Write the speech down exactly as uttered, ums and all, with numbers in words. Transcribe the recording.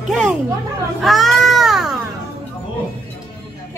Quem? Ah!